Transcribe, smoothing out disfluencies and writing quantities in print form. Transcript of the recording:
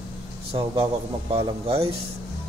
So bago ako magpaalam guys,